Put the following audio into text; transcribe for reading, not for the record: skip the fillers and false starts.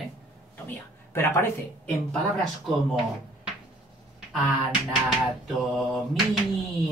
Anatomía. Pero aparece en palabras como anatomía.